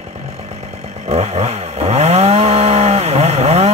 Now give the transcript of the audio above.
(no speech)